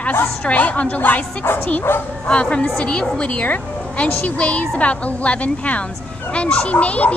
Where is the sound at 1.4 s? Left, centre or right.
Left.